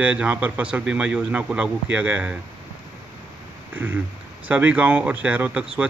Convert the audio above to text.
है जहां पर फसल बीमा योजना को लागू किया गया है। सभी गांवों और शहरों तक स्वच्छ।